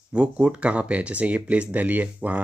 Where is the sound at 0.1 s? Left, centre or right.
Centre.